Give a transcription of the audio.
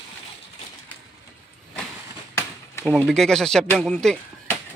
Kung magbigay ka sa shop dyan, kunti.